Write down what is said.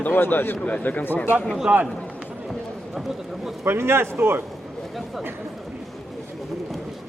Давай дальше, блядь, до конца. Контакт на дальню. Поменяй стойку.